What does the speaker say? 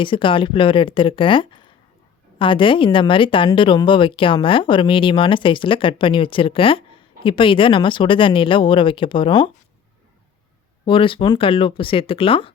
Size cauliflower எடுத்திருக்கேன். அதை இந்த மாதிரி தண்டு ரொம்ப வைக்காமல் ஒரு மீடியமான சைஸில் கட் பண்ணி வச்சுருக்கேன். இப்போ இதை நம்ம சுடுதண்ணியில் ஊற வைக்க போகிறோம். ஒரு ஸ்பூன் கல் உப்பு சேர்த்துக்கலாம்.